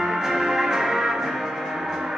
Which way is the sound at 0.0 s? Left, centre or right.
Centre.